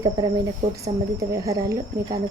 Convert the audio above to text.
పరమైన కోర్టు సంబంధిత వ్యవహారాల్లో మీకు.